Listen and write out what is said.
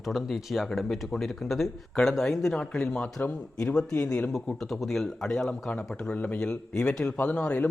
தொடர்ந்தேர்ச்சியாக இடம்பெற்றுக் கொண்டிருக்கின்றது. கடந்த 5 நாட்களில் மாத்திரம் 25 எலும்புக்கூட்டு தொகுதிகள் அடையாளம் காணப்பட்டுள்ள நிலைமையில் இவற்றில் 16.